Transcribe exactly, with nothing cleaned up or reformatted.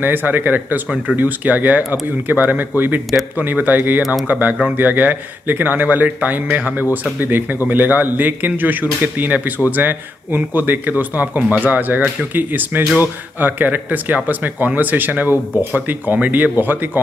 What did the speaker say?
नए सारे कैरेक्टर्स को इंट्रोड्यूस किया गया है। अब उनके बारे में कोई भी डेप्थ तो नहीं बताई गई है, ना उनका बैकग्राउंड दिया गया है, लेकिन आने वाले टाइम में हमें वो सब भी देखने को मिलेगा। लेकिन जो शुरू के तीन एपिसोड्स हैं उनको देख के दोस्तों आपको मज़ा आ जाएगा, क्योंकि इसमें जो कैरेक्टर्स के आपस में कॉन्वर्सेशन है वो बहुत ही कॉमेडी है, बहुत ही।